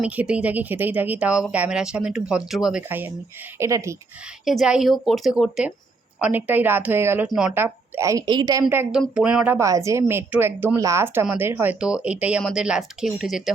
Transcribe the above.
আমি খেতেই থাকি, খেতেই থাকি, তাও আবার ক্যামেরার সামনে একটু ভদ্রভাবে খাই আমি, এটা ঠিক। সে যাই হোক, করতে করতে অনেকটাই রাত হয়ে গেল, 9টা। এই টাইমটা একদম 8:45 বাজে, মেট্রো একদম লাস্ট আমাদের, হয়তো এটাই আমাদের লাস্ট খেয়ে উঠে যেতে।